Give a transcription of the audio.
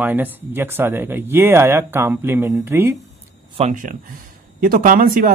Minus x आ जाएगा। ये आया कॉम्प्लीमेंट्री फंक्शन। ये तो कॉमन सी बात।